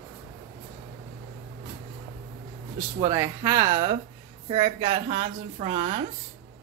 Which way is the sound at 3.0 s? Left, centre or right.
Centre.